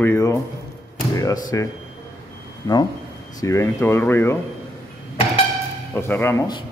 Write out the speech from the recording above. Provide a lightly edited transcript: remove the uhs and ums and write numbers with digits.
Ruido que hace, ¿no? Si ven todo el ruido, lo cerramos.